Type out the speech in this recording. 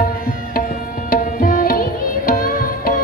(no speech)